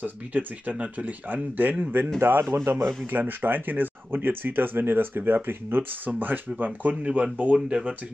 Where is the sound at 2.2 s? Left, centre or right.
Right.